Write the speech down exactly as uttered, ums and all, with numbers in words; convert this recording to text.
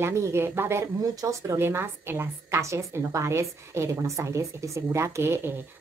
Amigue, va a haber muchos problemas en las calles, en los bares eh, de Buenos Aires. Estoy segura que eh,